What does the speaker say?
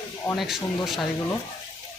অনেক সুন্দর শাড়িগুলো।